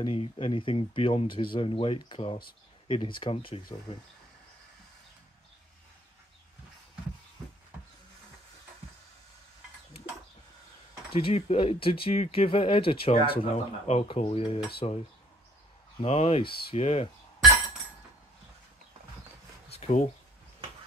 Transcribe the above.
Anything beyond his own weight class in his country, sort of thing. Did you give Ed a chance on that one? Oh, cool. Yeah, sorry. Nice, yeah. That's cool.